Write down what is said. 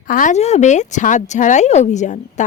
আজ হবে ছাদ ঝাড়াই অভিযান।